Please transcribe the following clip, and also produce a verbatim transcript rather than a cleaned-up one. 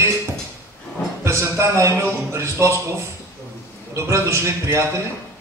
Песента на Емил Ристосков. Добре дошли, приятели.